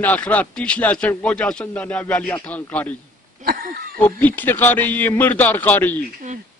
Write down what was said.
Akrep dişlesin kocasından evvel yatan karıyı. O bitli karıyı, mırdar karıyı.